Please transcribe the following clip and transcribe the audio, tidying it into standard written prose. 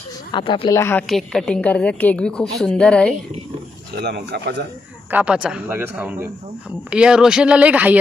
आता आपल्याला हा केक कटिंग करायचा. केक बी खूप सुंदर आहे. चला मग, कापाचा. कापाचा. लगेच खाऊन घेऊ. या रोशनला लई घाई.